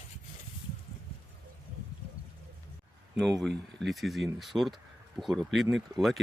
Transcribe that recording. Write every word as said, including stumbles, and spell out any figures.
Новий ліцензійний сорт пухироплідник Lucky.